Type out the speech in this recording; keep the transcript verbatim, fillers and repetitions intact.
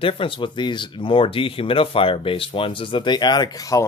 Difference with these more dehumidifier based ones is that they add a color.